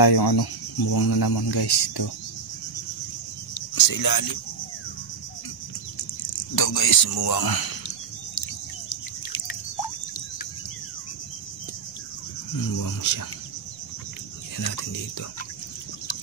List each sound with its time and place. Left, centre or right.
0.0 s speech: left
3.7 s speech: left
6.5 s speech: left
8.8 s a sound: left
12.7 s speech: left
14.6 s speech: left